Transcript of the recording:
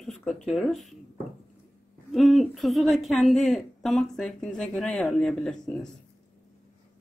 Tuz katıyoruz. Bunun tuzu da kendi damak zevkinize göre ayarlayabilirsiniz.